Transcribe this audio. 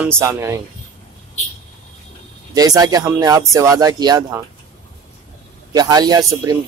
सामीन, जैसा कि हमने आपसे वादा किया था कि हालिया सुप्रीम।